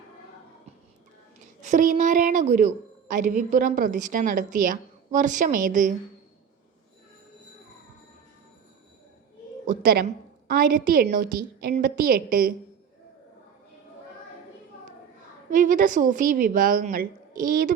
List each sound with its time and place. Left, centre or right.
1.6 s a woman's voice: right
9.6 s a woman's voice: right
15.4 s a woman's voice: right